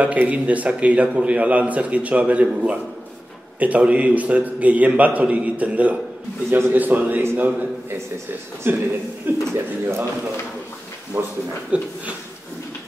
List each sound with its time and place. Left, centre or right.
0.0 s a man's voice: right
8.6 s a man's voice: right
11.7 s a man's voice: right